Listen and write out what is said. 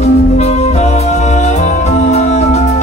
(no speech)